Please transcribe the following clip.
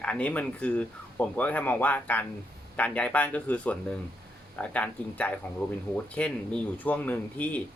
อันนี้มันคือผมก็แค่มองว่าการย้ายบ้านก็คือส่วนหนึ่งและการจริงใจของโรบินฮูดเช่นมีอยู่ช่วงหนึ่งที่